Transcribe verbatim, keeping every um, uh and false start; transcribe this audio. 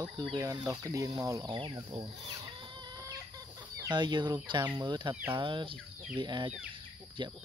គឺវាបានដុះក្តៀងមកល្អបងប្អូនហើយយើងរងចាំមើលថាតើវាអាចរយៈ។